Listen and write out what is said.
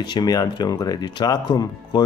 I Andrijom Gredičakom, koji